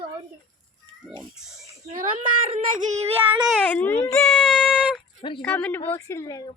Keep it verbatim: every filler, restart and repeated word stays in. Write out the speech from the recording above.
നിറം മാറുന്ന ജീവിയാണ് എന്ത്? കമന്റ് ബോക്സിൽ.